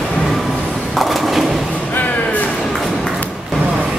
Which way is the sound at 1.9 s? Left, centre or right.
Left.